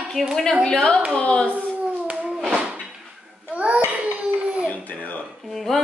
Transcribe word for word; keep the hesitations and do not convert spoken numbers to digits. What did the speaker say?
¡Qué buenos globos! Y un tenedor.